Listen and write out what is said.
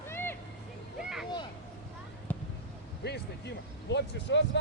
Вийшли, Діма. Хлопці, що з вами?